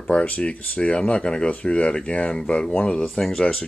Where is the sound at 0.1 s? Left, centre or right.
Left.